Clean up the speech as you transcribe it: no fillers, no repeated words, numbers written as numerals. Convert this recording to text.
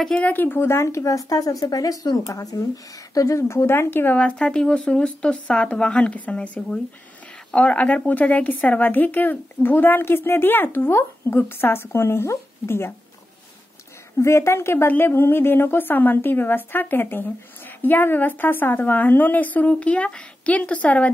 रखिएगा कि भूदान की व्यवस्था सबसे पहले शुरू कहाँ से हुई, तो जो भूदान की व्यवस्था थी वो शुरू तो सातवाहन के समय से हुई। और अगर पूछा जाए कि सर्वाधिक भूदान किसने दिया, तो वो गुप्त शासकों ने ही दिया। वेतन के बदले भूमि देने को सामंती व्यवस्था कहते हैं। यह व्यवस्था सातवाहनों ने शुरू किया, किंतु सर्वाधिक।